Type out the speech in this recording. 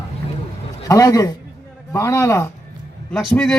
అలాగే బాణాల లక్ష్మీదేవి.